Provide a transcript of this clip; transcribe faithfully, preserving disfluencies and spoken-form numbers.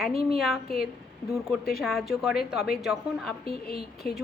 অ্যানিমিয়াকে দূর করতে সাহায্য করে। তবে যখন আপনি এই খেজুর।